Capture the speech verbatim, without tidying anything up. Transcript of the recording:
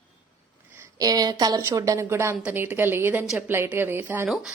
ఏ colour చూడడానికి కూడా అంత నీట్గా లేదని చెప్పి లైట్గా వేసాను.